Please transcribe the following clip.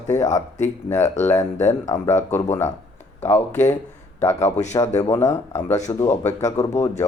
আর্থিক লেনদেন আমরা করব না, কাউকে টাকা পয়সা দেব না, আমরা শুধু অপেক্ষা করব।